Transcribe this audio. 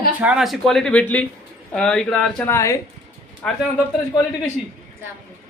छान अशी क्वालिटी भेटली. इकडं अर्चना आहे. अर्चना, दप्तराची क्वालिटी कशी?